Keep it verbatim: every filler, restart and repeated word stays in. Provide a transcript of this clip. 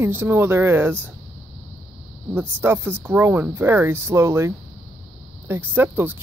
I mean, well, there is. But stuff is growing very slowly. Except those